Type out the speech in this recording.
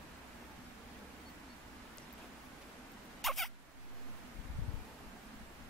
(no speech)